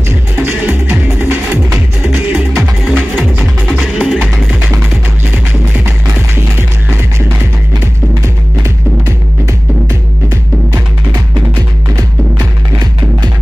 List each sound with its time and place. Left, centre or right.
0.4 s music: right
3.6 s music: centre
8.6 s music: right
11.9 s music: right